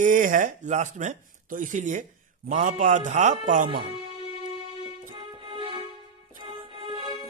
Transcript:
है लास्ट में, तो इसीलिए मा पा धा पा मा।